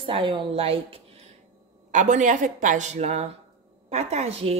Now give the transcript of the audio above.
Sa yon like, abòne avèk paj lan, pataje.